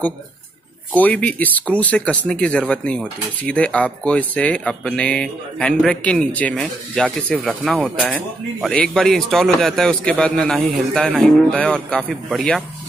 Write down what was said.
कोई भी स्क्रू से कसने की ज़रूरत नहीं होती है, सीधे आपको इसे अपने हैंड ब्रेक के नीचे में जाके सिर्फ रखना होता है और एक बार ये इंस्टॉल हो जाता है उसके बाद में ना ही हिलता है ना ही उठता है और काफ़ी बढ़िया।